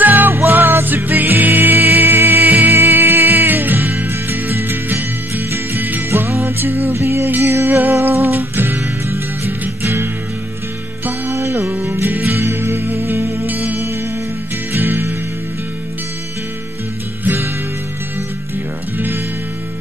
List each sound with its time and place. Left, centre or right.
0.0 s music: right
11.3 s music: right
11.9 s music: right
17.2 s music: right
18.9 s music: right